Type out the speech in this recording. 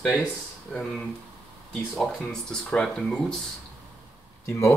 Space, these octants describe the moods, the